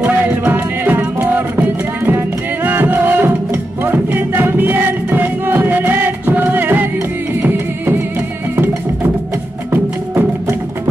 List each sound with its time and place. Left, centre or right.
0.0 s music: right